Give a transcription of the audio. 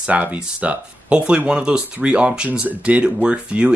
Savvy stuff. Hopefully one of those three options did work for you.